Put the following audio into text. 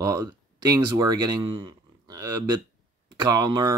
Well, things were getting a bit calmer.